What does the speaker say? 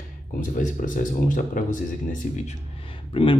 Como você faz esse processo, eu vou mostrar para vocês aqui nesse vídeo. Primeiro.